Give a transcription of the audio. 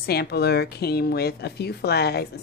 Sampler came with a few flags.